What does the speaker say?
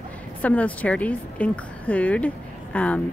Some of those charities include